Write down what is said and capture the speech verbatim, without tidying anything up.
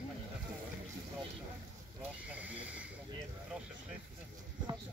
Proszę, proszę, kobiety, proszę wszyscy.